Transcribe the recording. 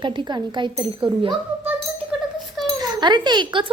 एका ठिकाणी काहीतरी करूया. पप्पा, तू तिकडं कसं काय? अरे, ते एकच.